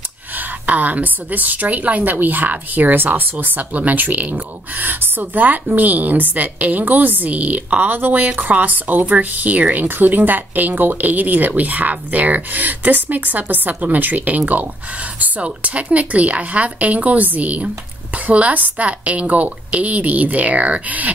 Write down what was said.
So this straight line that we have here is also a supplementary angle. So that means that angle Z all the way across over here, including that angle 80 that we have there, this makes up a supplementary angle. So technically I have angle Z plus that angle 80 there,